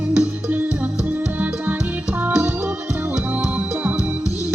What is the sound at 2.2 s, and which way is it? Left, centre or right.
Music, right.